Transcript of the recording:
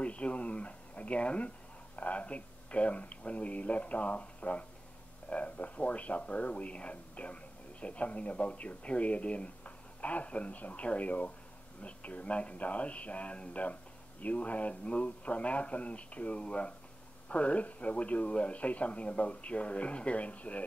Resume again. I think when we left off before supper, we had said something about your period in Athens, Ontario, Mr. McIntosh, and you had moved from Athens to Perth. Would you say something about your experience?